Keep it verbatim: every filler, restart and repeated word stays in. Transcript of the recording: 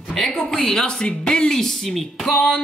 Ecco qui i nostri bellissimi con.